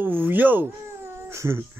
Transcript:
Yo.